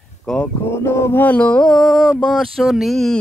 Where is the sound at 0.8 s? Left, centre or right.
Left.